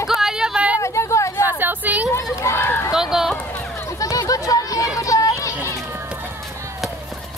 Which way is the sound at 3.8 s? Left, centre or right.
Left.